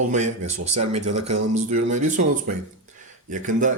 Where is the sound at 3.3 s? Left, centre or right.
Right.